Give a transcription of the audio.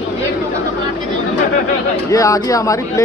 ये आ गई हमारी प्लेट।